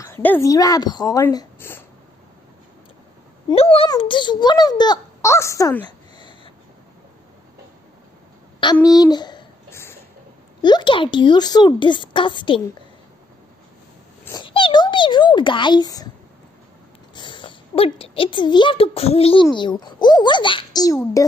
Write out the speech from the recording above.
Does zebra have horn? No, I'm just one of the awesome. I mean, look at you, you're so disgusting. Hey, don't be rude, guys. But we have to clean you. Oh, what is that? You.